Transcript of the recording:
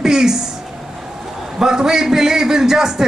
Peace, but we believe in justice.